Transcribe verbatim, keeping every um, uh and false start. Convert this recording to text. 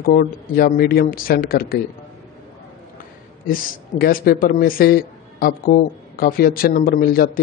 Code या medium send करके। इस गैस पेपर में से आपको काफ़ी अच्छे नंबर मिल जाते।